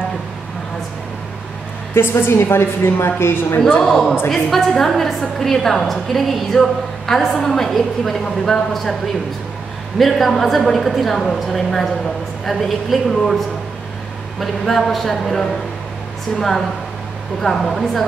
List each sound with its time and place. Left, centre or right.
2.0 s a woman's voice: left
3.8 s a woman's voice: centre
9.9 s a woman's voice: centre
14.4 s a woman's voice: centre